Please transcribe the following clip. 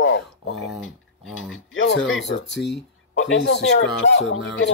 On Tales of Tea. Please subscribe to Marriage.